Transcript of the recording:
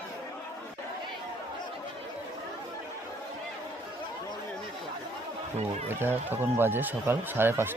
তো এটা তখন বাজে সকাল 5:30।